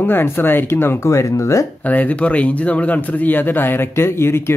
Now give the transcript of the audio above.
Answer ആയിരിക്കും നമുക്ക് വരുന്നത്. അതായത് ഇപ്പോൾ റേഞ്ച് നമ്മൾ കൺസിഡർ ചെയ്യാതെ ഡയറക്റ്റ് ഈ ഒരു ഇക്വേഷൻ.